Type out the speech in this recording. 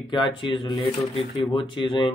क्या चीज़ रिलेट होती थी वो चीज़ें।